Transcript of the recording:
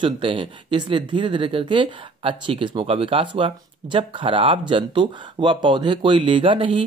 चुनते हैं। इसलिए धीरे धीरे करके अच्छी किस्मों का विकास हुआ। जब खराब जंतु व पौधे कोई लेगा नहीं।